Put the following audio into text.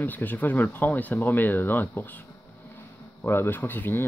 Parce qu'à chaque fois je me le prends et ça me remet dans la course. Voilà, bah, je crois que c'est fini.